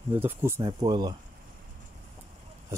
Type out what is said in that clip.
Это вкусное пойло.